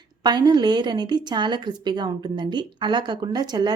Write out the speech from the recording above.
పైన లేయర్ అనేది చాలా క్రిస్పీగా ఉంటుందండి. అలా కాకుండా.